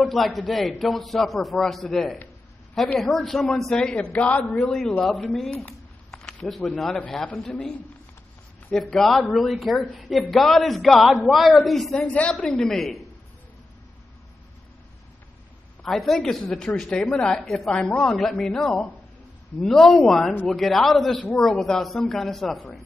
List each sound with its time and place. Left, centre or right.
0.1 s speech: centre
3.8 s a man's voice: centre
4.6 s a woman's voice: centre
6.1 s a sound: centre
7.4 s a woman's voice: centre
8.9 s speech: centre
12.1 s a man's voice: centre
12.4 s speech: centre
15.8 s a woman's voice: centre